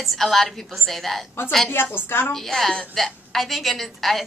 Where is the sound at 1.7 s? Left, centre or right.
Left.